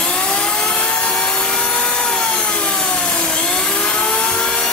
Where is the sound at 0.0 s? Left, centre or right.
Centre.